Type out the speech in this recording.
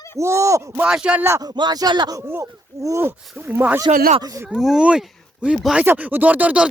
ও মাশাআল্লাহ মাশাআল্লাহ, ও ও মাশাআল্লাহ, ওই ওই ভাই সাহেব, ও ধর ধর ধর।